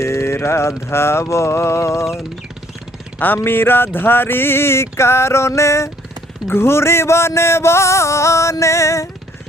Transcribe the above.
রাধা বল। আমি রাধারি কারণে ঘুরি বনে বনে।